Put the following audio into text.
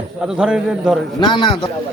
আচ্ছা ধরেন, ধরেন। না না।